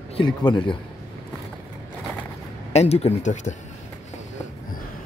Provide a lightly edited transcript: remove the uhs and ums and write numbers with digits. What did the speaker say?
Kilik vanilya. En dükkanı taktı.